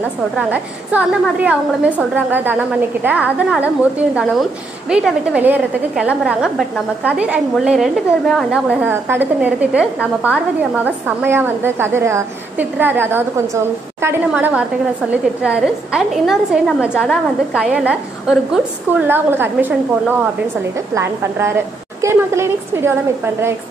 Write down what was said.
சொல்கிறாங்க. ஸோ அந்த மாதிரி அவங்களுமே சொல்கிறாங்க தனம் பண்ணிக்கிட்ட. அதனால மூர்த்தியும் தனமும் வீட்டை விட்டு வெளியேறதுக்கு கிளம்புறாங்க. பட் நம்ம கதிர் அண்ட் முல்லை ரெண்டு பேருமே வந்து அவங்கள தடுத்து நிறுத்திட்டு நம்ம பார்வதி அம்மாவை செம்மையாக வந்து கதிர் திட்டுறாரு. அதாவது கொஞ்சம் கடினமான வார்த்தைகளை சொல்லி திட்டுறாரு. அண்ட் இன்னொரு சைடு நம்ம ஜனா வந்து கையில ஒரு குட் ஸ்கூல்ல அவங்களுக்கு அட்மிஷன் போடணும் அப்படின்னு சொல்லிட்டு பிளான் பண்றாரு. ஓகே மக்களே, நெக்ஸ்ட் வீடியோவில் மீட் பண்றேன்.